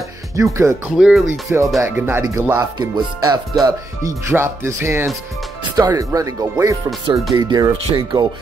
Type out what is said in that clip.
You could clearly tell that Gennady Golovkin was effed up. He dropped his hands, started running away from Sergey Derevyanchenko.